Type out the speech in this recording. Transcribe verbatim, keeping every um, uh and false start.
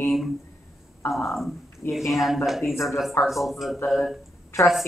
Um, you can, but these are just parcels that the trustees.